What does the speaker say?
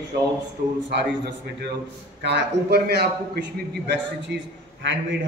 Shawl, stole, saris, dress material कहाँ है। ऊपर में आपको कश्मीर की बेस्ट चीज़ हैंडमेड।